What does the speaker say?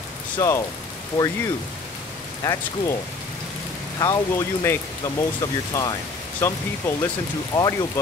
So, for you, at school, how will you make the most of your time? Some people listen to audiobooks.